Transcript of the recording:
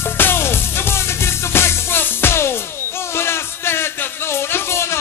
They wanna get the microphone, but I stand alone. I'm gonna.